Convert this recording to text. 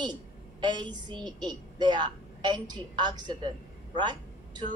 ACE, they are antioxidant, right? To